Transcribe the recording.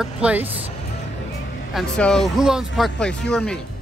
Place. And so who owns Park Place, you or me?